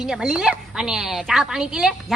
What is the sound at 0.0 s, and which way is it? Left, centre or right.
A woman's voice, centre.